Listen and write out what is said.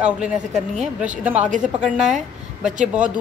Outline ऐसे करनी है, ब्रश एकदम आगे से पकड़ना है, बच्चे बहुत दूर।